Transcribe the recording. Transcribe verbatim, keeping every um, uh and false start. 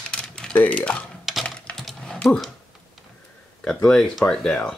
There you go. Whew. Got the legs part down.